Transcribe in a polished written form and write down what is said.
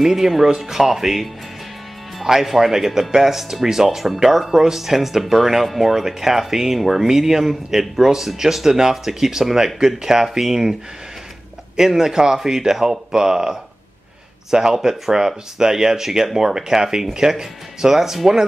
Medium roast coffee, I find I get the best results from. Dark roast tends to burn out more of the caffeine, where medium, it roasts it just enough to keep some of that good caffeine in the coffee to help it so that you actually get more of a caffeine kick. So that's one of